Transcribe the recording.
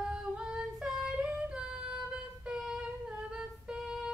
One-sided love affair, love affair.